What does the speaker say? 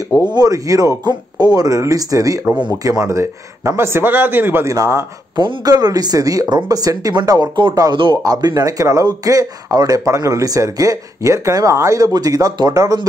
ஒவ்வொரு ஹீரோவுக்கும் ஒவ்வொரு ரிலீஸ் தேதி ரொம்ப முக்கியமானது. நம்ம சிவகார்த்திகேயனுக்கு பார்த்தீங்கன்னா பொங்கல் ரிலீஸ் தேதி ரொம்ப சென்டிமெண்ட்டாக ஒர்க் அவுட் ஆகுதோ அப்படின்னு நினைக்கிற அளவுக்கு அவருடைய படங்கள் ரிலீஸ் ஆயிருக்கு. ஏற்கனவே ஆயுத பூஜைக்கு தான் தொடர்ந்து.